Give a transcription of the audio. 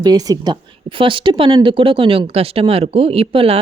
பேசிக் தான். ஃபஸ்ட்டு பண்ணது கூட கொஞ்சம் கஷ்டமாக இருக்கும். இப்போ.